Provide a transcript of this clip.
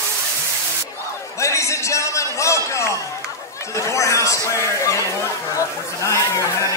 Ladies and gentlemen, welcome to the Courthouse Square in Wartburg, where tonight we are having